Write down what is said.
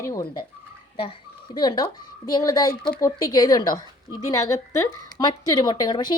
ഉണ്ട്. ഇത് കണ്ടോ, ഇത് ഞങ്ങളിതാ ഇപ്പോൾ പൊട്ടിക്കോ. ഇത് കണ്ടോ, ഇതിനകത്ത് മറ്റൊരു മുട്ടയും. പക്ഷേ.